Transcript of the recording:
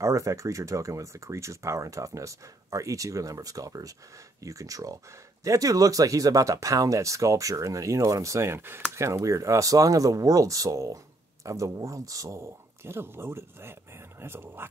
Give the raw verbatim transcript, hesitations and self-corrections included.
artifact creature token with the creature's power and toughness are each equal number of sculptors you control. That dude looks like he's about to pound that sculpture, and then you know what I'm saying. It's kind of weird. Uh, Song of the World Soul. Of the World Soul. Get a load of that, man. There's a lot.